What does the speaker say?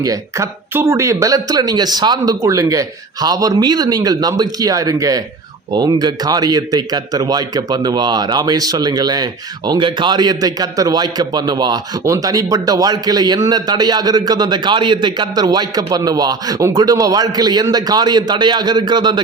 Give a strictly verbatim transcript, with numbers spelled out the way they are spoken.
கர்த்தருடைய பலத்துல நீங்க சார்ந்து கொள்ளுங்க. அவர் மீது நீங்கள் நம்பிக்கையா இருங்க. உங்க காரியத்தை கர்த்தர் வாய்க்க பண்ணுவார். ஆமென் சொல்லுங்களேன். உங்க காரியத்தை கர்த்தர் வாய்க்க பண்ணுவார். உன் தனிப்பட்ட வாழ்க்கையில என்ன தடையாக இருக்கிறது, அந்த காரியத்தை கர்த்தர் வாய்க்க பண்ணுவார். உன் குடும்ப வாழ்க்கையில எந்த காரியம் தடையாக இருக்கிறது, அந்த.